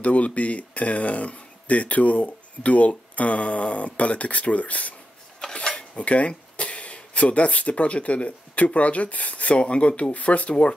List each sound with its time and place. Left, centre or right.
0.0 s speech: left
5.4 s cutlery: left
5.9 s speech: left
9.6 s speech: left
10.1 s speech: left